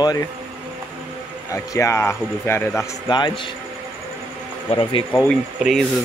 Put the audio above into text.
Aqui é a rodoviária da cidade. Bora ver qual empresa.